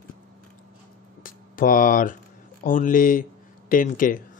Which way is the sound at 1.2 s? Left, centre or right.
Left.